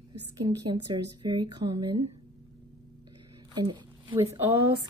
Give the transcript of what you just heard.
Skin cancer is very common, and with all